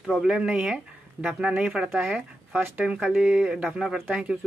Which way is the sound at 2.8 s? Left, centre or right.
Centre.